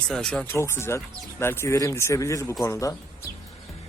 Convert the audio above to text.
Şu an çok sıcak. Belki verim düşebilir bu konuda.